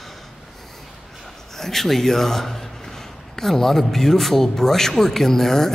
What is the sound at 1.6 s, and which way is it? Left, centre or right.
Speech, centre.